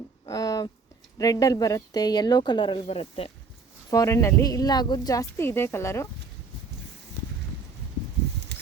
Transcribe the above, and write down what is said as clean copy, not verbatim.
ರೆಡ್ಡಲ್ಲಿ ಬರುತ್ತೆ, ಯೆಲ್ಲೋ ಕಲರಲ್ಲಿ ಬರುತ್ತೆ ಫಾರಿನ್ನಲ್ಲಿ. ಇಲ್ಲಾಗೋದು ಜಾಸ್ತಿ ಇದೇ ಕಲರು.